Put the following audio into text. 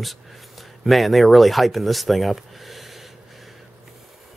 Man, they are really hyping this thing up.